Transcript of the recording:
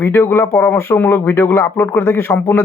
ভিডিওগুলো, পরামর্শমূলক ভিডিওগুলো আপলোড করে থাকি, সম্পূর্ণ।